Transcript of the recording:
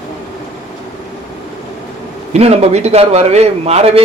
இன்னும் நம்ம வீட்டுக்கார் வரவே மாறவே.